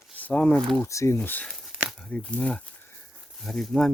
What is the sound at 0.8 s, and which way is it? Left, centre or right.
Speech, left.